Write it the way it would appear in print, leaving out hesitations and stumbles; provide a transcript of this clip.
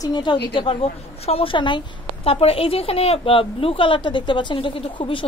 এটাও দিতে পারবো, সমস্যা নাই। তারপরে এই যে এখানে ব্লু কালারটা দেখতে পাচ্ছেন, এটা কিন্তু খুবই সুন্দর।